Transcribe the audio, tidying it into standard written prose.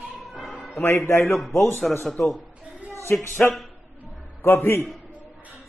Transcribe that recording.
એમાં એક ડાયલોગ બહુ સરસ હતો, શિક્ષક કભી.